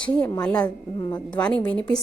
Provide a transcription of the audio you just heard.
మళ్ళా ధ్వని.